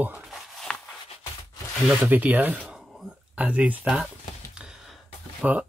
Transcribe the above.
Another video, as is that, but